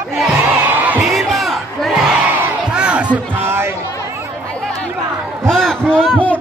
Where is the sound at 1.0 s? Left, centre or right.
Centre.